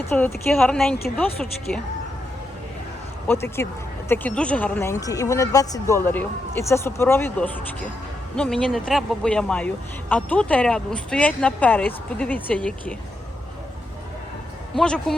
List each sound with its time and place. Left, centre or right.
0.1 s speech: centre
3.2 s speech: centre
14.8 s speech: centre